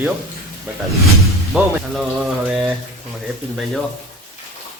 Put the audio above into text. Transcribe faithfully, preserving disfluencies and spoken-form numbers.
બતાવી બહુ. હલો, હવે અમારે હેપીનભાઈ જો.